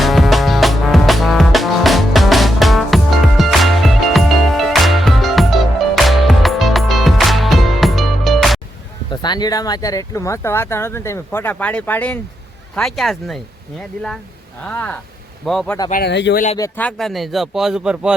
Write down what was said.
તો સાંજીડામાં અત્યારે એટલું મસ્ત વાતાવરણ હતું ને, તમે ફોટા પાડી પાડીને થાક્યા જ નહીં. હે દિલા? હા. બહુ ફોટા પાડ્યા, હજી ઓલા બે થાકતા નહીં. જો પોઝ ઉપર પોઝ.